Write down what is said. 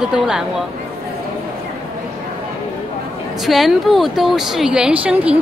的兜兰哦，全部都是原生品。